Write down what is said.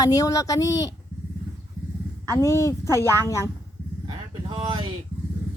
นิ้วแล้วก็นี่ อันนี้สายยางยัง อันนั้นเป็นห้อย